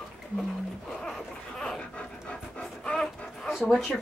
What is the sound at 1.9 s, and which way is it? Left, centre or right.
Pant, centre.